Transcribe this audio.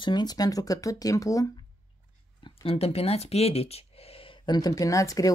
Mulțumiți pentru că tot timpul întâmpinați piedici, întâmpinați.